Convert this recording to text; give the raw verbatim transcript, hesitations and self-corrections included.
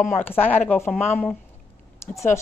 Walmart because I gotta go for mama. So.